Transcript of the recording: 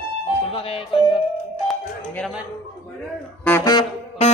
Oh, kulba kay kuan ba? Cameraman.